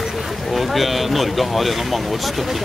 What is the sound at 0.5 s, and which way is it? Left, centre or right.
Speech, centre.